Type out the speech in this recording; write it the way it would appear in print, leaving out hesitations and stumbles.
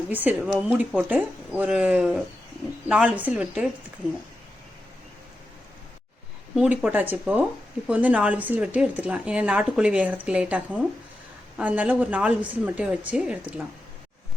Whistle மூடி போட்டு ஒரு 4 விசில் விட்டு எடுத்துக்கோங்க. மூடி போட்டாச்சு. இப்போ வந்து 4 விசில் விட்டு எடுத்துக்கலாம். ஏன்னா நாட்டுக்கோழி வேகிறதுக்கு லேட்டாகும். அதனால ஒரு 4 விசில் மட்டும் வச்சு எடுத்துக்கலாம்.